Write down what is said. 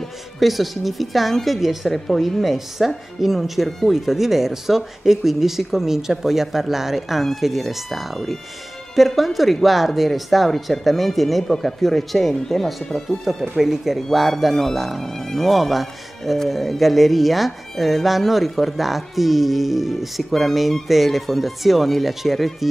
Questo significa anche di essere poi immessa in un circuito diverso e quindi si comincia poi a parlare anche di restauri. Per quanto riguarda i restauri, certamente in epoca più recente, ma soprattutto per quelli che riguardano la nuova galleria, vanno ricordati sicuramente le fondazioni, la CRT.